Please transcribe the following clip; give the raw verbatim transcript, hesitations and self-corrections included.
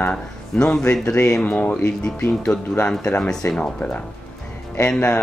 Non vedremo il dipinto durante la messa in opera. And, uh,